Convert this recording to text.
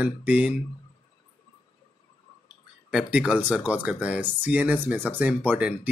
Pain, peptic ulcer cause करता है। CNS में सबसे इंपॉर्टेंट।